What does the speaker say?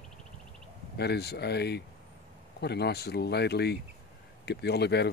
That is a quite a nice little Laidley. Get the olive out of